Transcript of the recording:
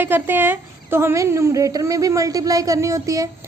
करते हैं तो हमें न्यूमरेटर में भी मल्टीप्लाई करनी होती है।